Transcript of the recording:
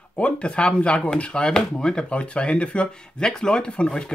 Und das haben sage und schreibe, Moment, da brauche ich zwei Hände für, 6 Leute von euch